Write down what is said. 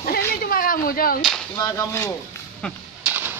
Ini cuma kamu, Jong. Cuma kamu.